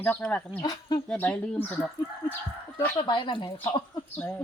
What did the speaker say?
ดอกแล้วว่ากันนี่ได้ใบลืมซะดอก จกกระใบนั่นให้เขา ใบ